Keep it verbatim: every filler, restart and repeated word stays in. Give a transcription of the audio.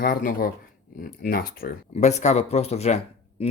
Гарного настрою. Без кави просто вже.